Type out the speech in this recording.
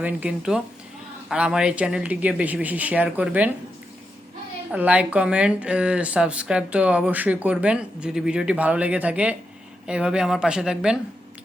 কিন্তু। আর আমার এই চ্যানেলটিকে বেশি বেশি শেয়ার করবেন, like, comment, subscribe তো অবশ্যই করবেন যদি ভিডিওটি ভালো লেগে থাকে। এইভাবে আমার পাশে থাকবেন।